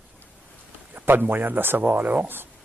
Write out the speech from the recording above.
Il n'y a pas de moyen de la savoir à l'avance.